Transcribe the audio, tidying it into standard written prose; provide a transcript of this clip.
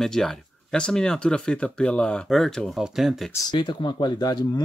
Intermediário. Essa miniatura feita pela Ertl Authentics, feita com uma qualidade